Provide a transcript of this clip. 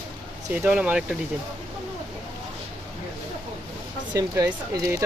এটা হলো আরেকটা design, same price. এই যে এটা।